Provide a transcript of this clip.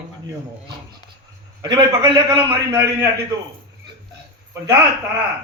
હજી ભાઈ પકડ લે કલમ મારી મેળીની આટલી તો, પણ જા તારા.